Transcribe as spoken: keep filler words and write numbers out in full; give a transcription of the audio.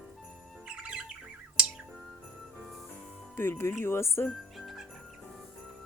Bülbül yuvası.